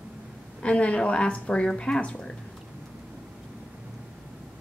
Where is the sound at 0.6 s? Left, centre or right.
Left.